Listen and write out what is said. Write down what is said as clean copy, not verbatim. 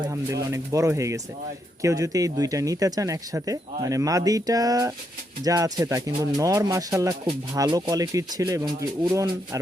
আলহামদুলিল্লাহ অনেক বড় হয়ে গেছে। কেউ যদি এই দুইটা নিতে চান একসাথে, মানে মাদিটা যা আছে তা, কিন্তু নর মাশাআল্লাহ খুব ভালো কোয়ালিটির ছিল এবং কি উড়ন আর।